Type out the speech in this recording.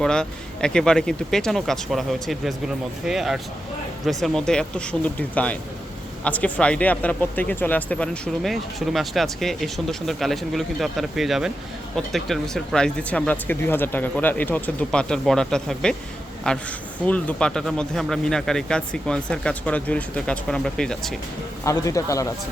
করা, একেবারে কিন্তু পেটানো কাজ করা হয়েছে এই ড্রেসগুলোর মধ্যে। আর ড্রেসের মধ্যে এত সুন্দর ডিজাইন। আজকে ফ্রাইডে, আপনারা প্রত্যেকে চলে আসতে পারেন শোরুমে। শোরুমে আসলে আজকে এই সুন্দর সুন্দর কালেকশনগুলো কিন্তু আপনারা পেয়ে যাবেন। প্রত্যেকটা ড্রেসের প্রাইস দিচ্ছি আমরা আজকে 2000 টাকা করে। আর এটা হচ্ছে দুপাট্টার বর্ডারটা থাকবে। আর ফুল দুপাট্টাটার মধ্যে আমরা মিনাকারি কাজ, সিকোয়েন্সের কাজ করা, জরি সুতোর কাজ করা আমরা পেয়ে যাচ্ছি। আরও দুইটা কালার আছে।